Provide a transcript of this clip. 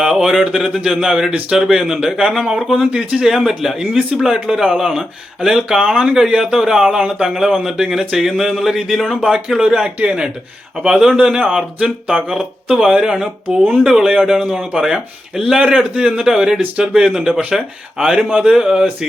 ഓരോരുത്തരത്തും ചെന്ന് അവരെ ഡിസ്റ്റർബ് ചെയ്യുന്നുണ്ട്. കാരണം അവർക്കൊന്നും തിരിച്ചു ചെയ്യാൻ പറ്റില്ല. ഇൻവിസിബിൾ ആയിട്ടുള്ള ഒരാളാണ്, അല്ലെങ്കിൽ കാണാൻ കഴിയാത്ത ഒരാളാണ് തങ്ങളെ വന്നിട്ട് ഇങ്ങനെ ചെയ്യുന്നത് എന്നുള്ള രീതിയിലാണ് ബാക്കിയുള്ളവർ ആക്ട് ചെയ്യാനായിട്ട്. അപ്പൊ അതുകൊണ്ട് തന്നെ അർജുൻ തകർത്ത് വാരാണ്, പൂണ്ട് വിളയാടുകയാണെന്ന് വേണമെങ്കിൽ പറയാം. എല്ലാവരുടെ അടുത്ത് ചെന്നിട്ട് അവരെ ഡിസ്റ്റർബ് ചെയ്യുന്നുണ്ട്. പക്ഷെ ആരും അത്